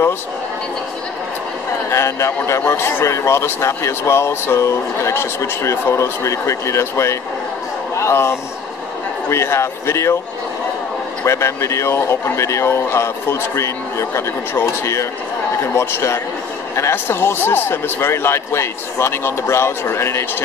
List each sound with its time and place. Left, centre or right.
1.9 s a man's voice: left
11.2 s a man's voice: left